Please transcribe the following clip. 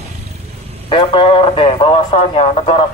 DPRD bahwasanya negara.